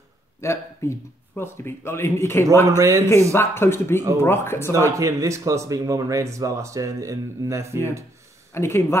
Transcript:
Yeah, who else did he beat? Oh, he came Roman Reigns. He came that close to beating Brock. No, he came this close to beating Roman Reigns as well last year in their feud. Yeah. And he came that